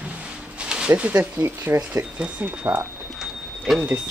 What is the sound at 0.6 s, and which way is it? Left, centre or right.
Speech, centre.